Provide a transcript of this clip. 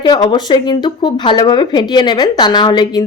অবশ্যই কিন্তু খুব ভালোভাবে ফেটিয়ে নেবেন, তা না হলে কিন্তু।